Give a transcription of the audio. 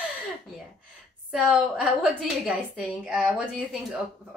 Yeah. So what do you guys think? What do you think of